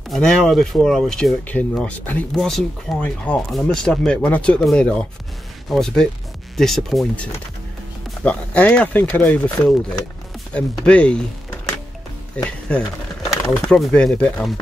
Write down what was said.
An hour before I was due at Kinross, and it wasn't quite hot, and I must admit, when I took the lid off, I was a bit disappointed. But A, I think I'd overfilled it, and B, I was probably being a bit